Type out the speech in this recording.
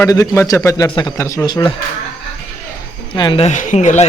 ಮಾಡಿದ್ದಕ್ಕೆ ಮತ್ತೆ ಚಪಾತಿ ಲಟ್ಸಕತ್ತಾರ ಸುಳ್ಳು ಸುಳ್ಳು. ಆ್ಯಂಡ್ ಹಿಂಗೆಲ್ಲ.